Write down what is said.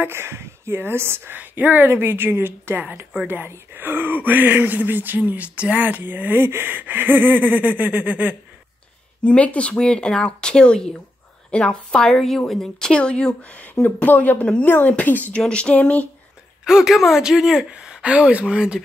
Yes, you're gonna be Junior's dad or daddy. Wait, I'm gonna be Junior's daddy, eh? You make this weird and I'll kill you. And I'll fire you and then kill you and blow you up in a million pieces. Do you understand me? Oh, come on, Junior. I always wanted to